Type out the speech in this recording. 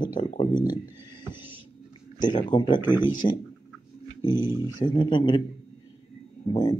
Tal cual vienen de la compra que hice, y se nota un grip buen.